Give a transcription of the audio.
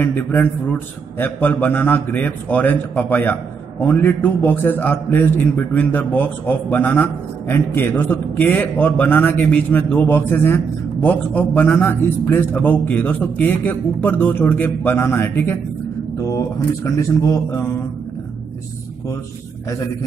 Different fruits, apple, banana, grapes, orange, papaya. Only two boxes are placed in between the box of banana and K. दोस्तों के और बनाना के बीच में दो boxes हैं। Box of banana is placed above K. दोस्तों के के ऊपर दो छोड़ के बनाना है, ठीक है। तो हम इस कंडीशन को इसको ऐसा लिखेंगे।